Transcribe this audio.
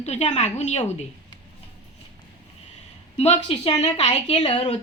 तुझ्या मागून येऊ दे. मग शिष्यानं काय केलं? रोज.